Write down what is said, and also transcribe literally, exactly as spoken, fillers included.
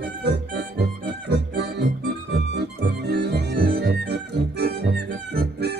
(no speech)